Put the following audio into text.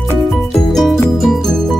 (no speech)